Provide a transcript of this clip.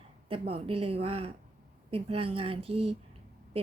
แต่บอกได้เลยว่าเป็นพลังงานที่